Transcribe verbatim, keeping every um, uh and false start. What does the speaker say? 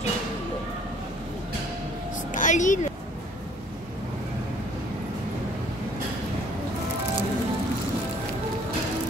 Staline.